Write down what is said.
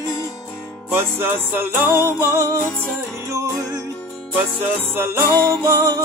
Pasasalamat sa iyo'y pasasalamat.